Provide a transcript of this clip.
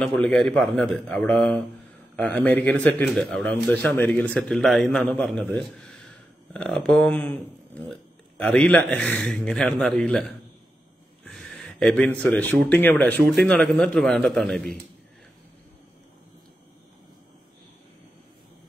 പുള്ളിക്കാരി പറഞ്ഞത്. അവിടെ അമേരിക്കയിൽ സെറ്റിൽഡ്, അവിടെ ഉദ്ദേശം അമേരിക്കയിൽ സെറ്റിൽഡ് ആയി എന്നാണ് പറഞ്ഞത്. അപ്പം അറിയില്ല എങ്ങനെയാണെന്ന് അറിയില്ല. എബിൻ സുരേഷ്, ഷൂട്ടിംഗ് എവിടെ? ഷൂട്ടിംഗ് നടക്കുന്നത് ട്രിവാൻഡ്രത്താണ് എബി.